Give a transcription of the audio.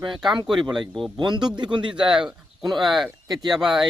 কাম কৰিব লাগিব। বন্দুক দি কুন্দি কোনো কেতিয়াবা।